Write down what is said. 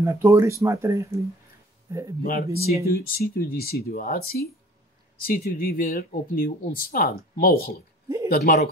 Discriminatorische maatregelen. Maar ziet u die situatie, ziet u die weer opnieuw ontstaan? Mogelijk. Nee. Dat Marokko.